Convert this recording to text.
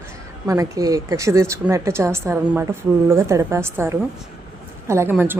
మనకి కక్ష తీర్చుకున్నట్టే చేస్తారనమాట. ఫుల్గా తడిపేస్తారు. అలాగే మంచి.